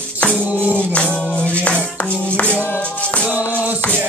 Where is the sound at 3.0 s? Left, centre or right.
Left.